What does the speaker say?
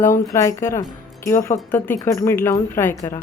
लावून फ्राय करा किंवा फक्त तिखट मीठ लावून फ्राय करा.